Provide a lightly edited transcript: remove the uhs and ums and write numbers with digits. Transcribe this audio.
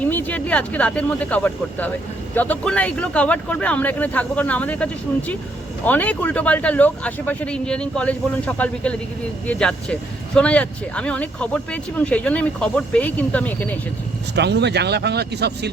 Immediately আজকে রাতের মধ্যে কভার করতে হবে। যতক্ষণ না এগুলো কভার করবে আমরা এখানে থাকবো, কারণ আমাদের কাছে শুনছি অনেক উল্টোপাল্টা লোক আশেপাশের ইঞ্জিনিয়ারিং কলেজ বলুন সকাল বিকেল এদিকে দিয়ে যাচ্ছে, শোনা যাচ্ছে। আমি অনেক খবর পেয়েছি এবং সেই জন্য আমি খবর পেয়েই কিন্তু আমি এখানে এসেছি। স্ট্রং রুমে জানলা ফাংলা কি সব সিল?